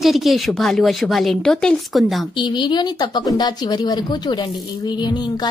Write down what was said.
జరిగే శుభాలు అశుభాలేంటో తెలుసుకుందాం. ఈ వీడియోని తప్పకుండా చివరి వరకు చూడండి. ఈ వీడియోని ఇంకా